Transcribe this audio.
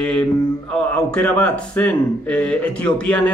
Aukera bat zen Etiopian.